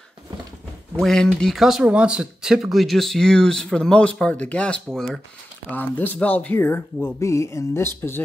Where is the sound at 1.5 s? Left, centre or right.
Centre.